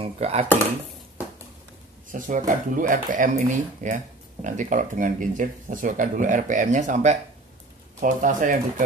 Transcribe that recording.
Ke aki, sesuaikan dulu RPM ini ya. Nanti kalau dengan kincir sesuaikan dulu RPM-nya sampai voltase yang di